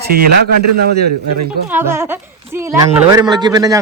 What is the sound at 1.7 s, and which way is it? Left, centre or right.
Speech, centre.